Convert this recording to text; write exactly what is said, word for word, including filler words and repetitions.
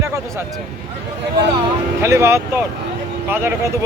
এটা কত চাচ্ছে? খালি বাহাত্তর। বাজারে কত?